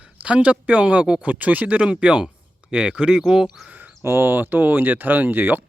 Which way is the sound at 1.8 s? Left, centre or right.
Right.